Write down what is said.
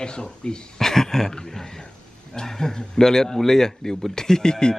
Eksotis. Udah lihat bule ya di Ubud.